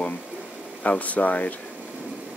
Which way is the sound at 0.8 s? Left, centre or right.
Left.